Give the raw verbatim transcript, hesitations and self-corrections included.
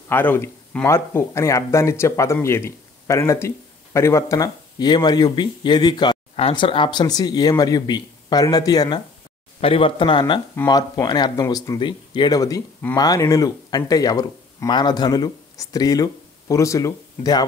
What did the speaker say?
ఆరవది, మార్పు అని అర్థాన్నిచ్చే పదం ఏది? పరిణతి, పరివర్తన, ఏ మరియు బి, ఏది కాదు. Answer option C ఏ మరియు బి. పరిణతి అన్న పరివర్తన అన్న మార్పు అనే అర్థం వస్తుంది. ఏడవది, మానినులు అంటే ఎవరు? మానధనులు, స్త్రీలు, పురుషులు, దేవ.